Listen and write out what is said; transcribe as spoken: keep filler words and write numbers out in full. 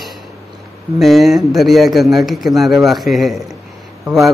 में दरिया गंगा के किनारे वाक़ है।